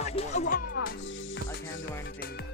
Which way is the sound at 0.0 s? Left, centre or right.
Left.